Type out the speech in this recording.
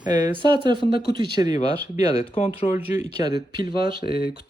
Sağ tarafında kutu içeriği var. Bir adet kontrolcü, iki adet pil var. Kutu